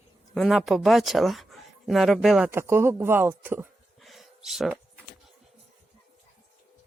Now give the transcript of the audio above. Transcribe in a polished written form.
Вона побачила, наробила такого гвалту, що.